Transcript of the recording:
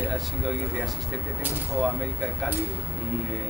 Ha sido ir de asistente técnico a América de Cali, un